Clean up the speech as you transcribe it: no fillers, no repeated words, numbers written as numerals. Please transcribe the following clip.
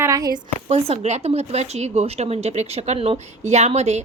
आहेच. पण सगळ्यात महत्त्वाची गोष्ट म्हणजे प्रेक्षकांनो, यामध्ये.